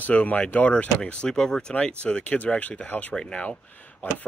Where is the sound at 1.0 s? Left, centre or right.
Centre.